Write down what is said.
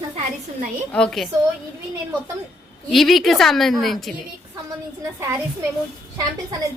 శారీస్ ఉన్నాయి. సో ఇవి నేను మొత్తం ఈ వీక్ సంబంధించింది. ఈ వీక్ సంబంధించిన శారీస్ మేము శాంపిల్స్ అనేది.